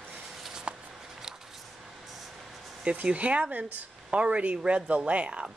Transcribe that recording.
If you haven't already read the lab,